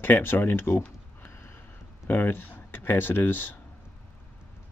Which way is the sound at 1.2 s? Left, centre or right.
Left.